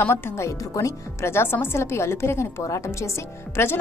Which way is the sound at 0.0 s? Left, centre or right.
Left.